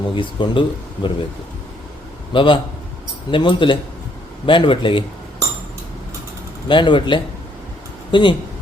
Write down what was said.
ಮುಗಿಸ್ಕೊಂಡು ಬರಬೇಕು. ಬಾಬಾ, ಅಂದೆ ಮುಲ್ತುಲೆ ಬ್ಯಾಂಡ್ ಬಟ್ಲೆಗೆ, ಬ್ಯಾಂಡ್ ಬಟ್ಲೆ ಕುഞ്ഞಿ.